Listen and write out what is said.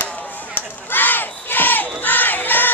Let's get fired up!